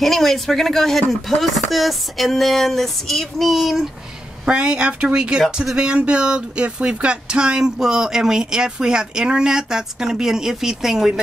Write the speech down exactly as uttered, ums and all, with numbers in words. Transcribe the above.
Anyways, we're gonna go ahead and post this, and then this evening, right after we get Yep. to the van build, if we've got time, we'll, and we if we have internet, that's gonna be an iffy thing. We've been